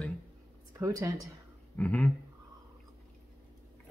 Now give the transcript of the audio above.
It's potent. Mm-hmm.